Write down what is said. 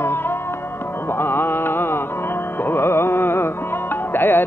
को।